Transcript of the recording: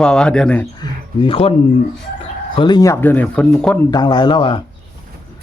ว่าเดี๋ยวนี้มีคน เพิ่นเลยเงียบเดี๋ยวนี้เพิ่นคนดังหลายแล้วว่า